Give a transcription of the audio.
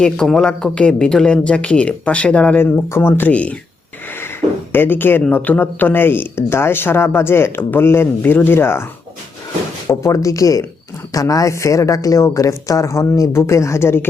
কমলাক্ষকে বিঁধলেন জাকির, পাশে দাঁড়ালেন মুখ্যমন্ত্রী। এদিকে নতুনত্ব নেই, দায় সারা বাজেট বললেন বিরোধীরা। অপরদিকে থানায় ফের ডাকলেও গ্রেফতার হননি ভূপেন হাজারিকা।